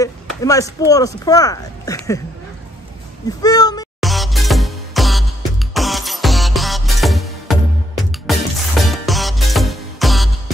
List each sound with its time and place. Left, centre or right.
0.0 s speech: centre
3.3 s music: centre